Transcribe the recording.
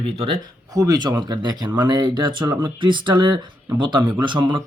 ভিতরে খুবই চমৎকার দেখেন, মানে এটা হচ্ছে আপনার ক্রিস্টালের বোতাম, এগুলো সম্পূর্ণ।